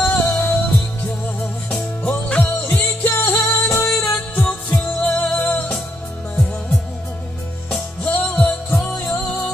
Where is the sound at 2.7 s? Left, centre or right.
Left.